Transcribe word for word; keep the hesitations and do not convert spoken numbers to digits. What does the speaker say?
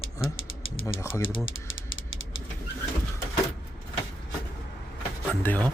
에? 뭐 약하게 들어 안 돼요.